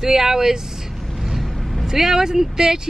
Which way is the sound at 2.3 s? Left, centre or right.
Centre.